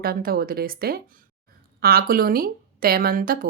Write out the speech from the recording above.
అంతా వదిలేస్తే ఆకులోని తేమంతా.